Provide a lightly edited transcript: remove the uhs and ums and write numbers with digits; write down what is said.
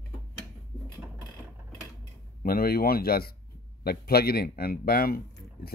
Whenever you want, you just like plug it in and bam, it's